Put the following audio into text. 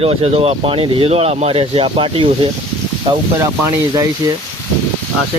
છે જો આ પાણી હિલોળા મારે છે. આ પાટિયું છે, આ ઉપર આ પાણી જાય છે. આ.